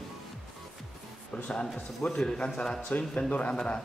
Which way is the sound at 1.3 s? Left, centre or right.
Left.